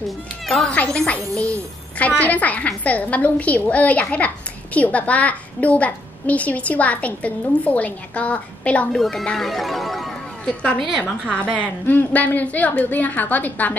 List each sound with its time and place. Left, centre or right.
0.5 s a woman's voice: centre
8.9 s a woman's voice: centre
11.2 s a child's voice: centre